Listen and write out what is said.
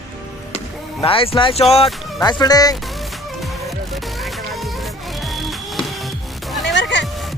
Nice, nice shot, nice fielding. नाही बरं का.